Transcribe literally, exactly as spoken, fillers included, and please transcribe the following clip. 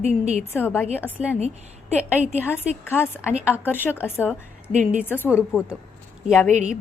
दिंडीत सहभागी असल्याने ते ऐतिहासिक, खास आणि आकर्षक असं दिंडीचं स्वरूप होतं. यावेळी.